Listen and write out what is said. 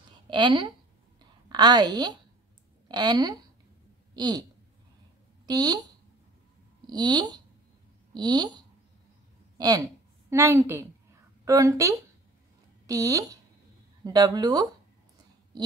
N I N E T E E N 19. 20 T W.